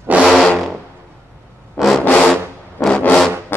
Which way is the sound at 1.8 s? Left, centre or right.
Left.